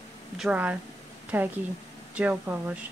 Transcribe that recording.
dry, tacky gel polish.